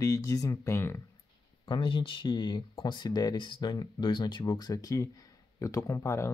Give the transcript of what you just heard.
Desempenho. Quando a gente considera esses dois notebooks aqui, eu estou comparando.